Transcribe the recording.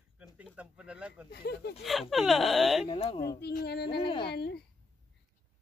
Kunting tampo na lang, kunti na lang. Kunti na lang, oh. Kunting ano na lang yan.